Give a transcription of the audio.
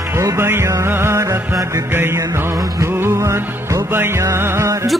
Ó bái, añára Satgaiya nojuwan, ó bái, añára।